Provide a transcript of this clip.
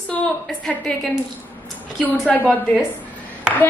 So aesthetic and cute, so I got this.